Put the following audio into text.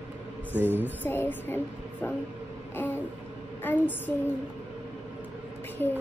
Saves him from an unseen peril.